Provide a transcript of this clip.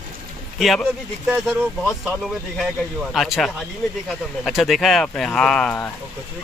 कि यहाँ अभी दिखता है सर, वो बहुत सालों में देखा है कई बार। अच्छा। हाल ही में देखा था मैंने। अच्छा, देखा है आपने? हाँ। और कछुए।